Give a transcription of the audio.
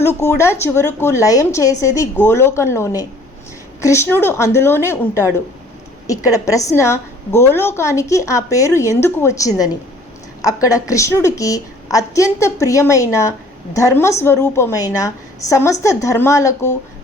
కూడా చివరకు లయం చేసేది గోలోకంలోనే. కృష్ణుడు అందులోనే ఉంటాడు. ఇక్కడ ప్రశ్న, గోలోకానికి ఆ పేరు ఎందుకు వచ్చిందని. అక్కడ కృష్ణుడికి అత్యంత ప్రియమైన ధర్మస్వరూపమైన సమస్త ధర్మాలకు